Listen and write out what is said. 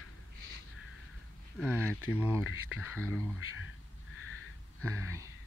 Ай, ты морочка хорошая. Ай.